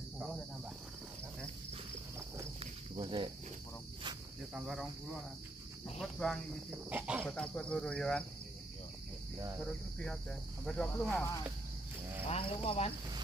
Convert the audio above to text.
Coba sik. Ya tambah 20 lah. Abot, Bang, iki sih. Abot-abot loro ya kan. Ya. Terus lebih aja. Tambah 20, Mas. Wah, lupa, Pan.